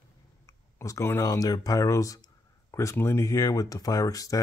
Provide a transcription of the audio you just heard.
What's going on there, Pyros? Chris Molina here with the Fireworks.